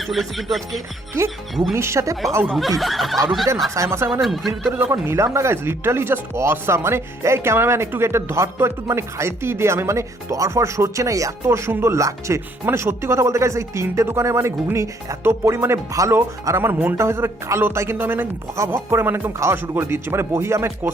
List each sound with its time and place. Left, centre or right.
0.0 s speech: centre
1.7 s speech: right
2.5 s speech: centre
3.8 s speech: right
4.2 s speech: centre
4.9 s speech: right
15.9 s speech: right
16.1 s speech: right